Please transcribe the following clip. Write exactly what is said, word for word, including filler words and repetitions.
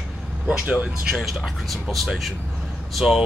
Rochdale Interchange to Accrington bus station. So.